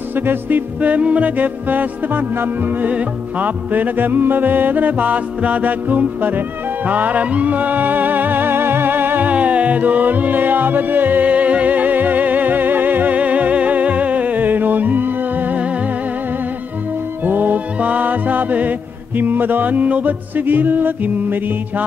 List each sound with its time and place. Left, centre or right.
0.1 s music: right
2.9 s music: right
9.3 s music: right
17.2 s music: right